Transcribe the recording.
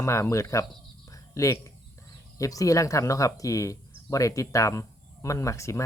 มามืดครับ เลข FC ล่างทันเนาะครับที่บ่ได้ติดตามมันมักสิมา